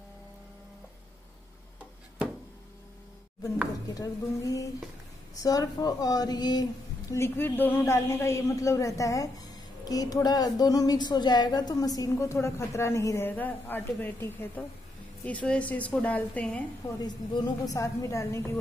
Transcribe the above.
बंद करके रख दूंगी। सर्फ और ये लिक्विड दोनों डालने का ये मतलब रहता है कि थोड़ा दोनों मिक्स हो जाएगा तो मशीन को थोड़ा खतरा नहीं रहेगा, ऑटोमेटिक है तो इस वजह से इसको डालते हैं। और इस दोनों को साथ में डालने की।